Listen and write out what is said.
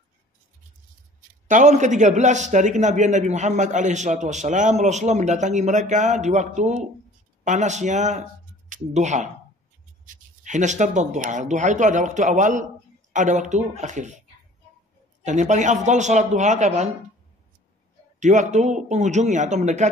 Tahun ke-13 dari kenabian Nabi Muhammad alaihi salatu wassalam, Rasulullah mendatangi mereka di waktu panasnya duha. Hina ishtadda duha. Duha itu ada waktu awal, ada waktu akhir. Dan yang paling afdal salat duha kapan? Di waktu penghujungnya atau mendekati.